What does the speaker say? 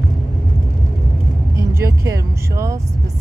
اینجا کرموشاست.